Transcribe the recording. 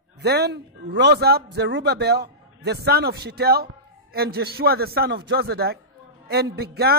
Then rose up Zerubbabel, the son of Shealtiel, and Jeshua the son of Jozadak, and began.